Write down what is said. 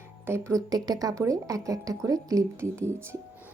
তাই প্রত্যেকটা কাপড়ে এক একটা করে ক্লিপ দিয়ে দিয়েছি।